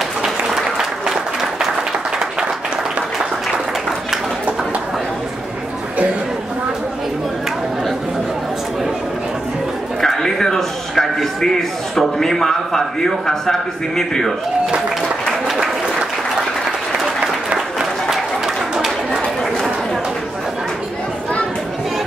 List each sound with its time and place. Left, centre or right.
0.2 s applause: centre
10.0 s a sound: centre
15.4 s applause: centre
17.2 s applause: centre